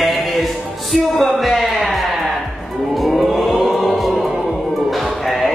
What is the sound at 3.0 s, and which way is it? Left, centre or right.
Chant, centre.